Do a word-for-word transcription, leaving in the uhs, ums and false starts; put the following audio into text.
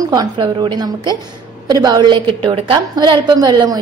Cornflour കൂടി നമുക്ക് ഒരു ബൗളിലേക്ക് ഇട്ട് കൊടുക്കാം. ഒരല്പം വെള്ളം.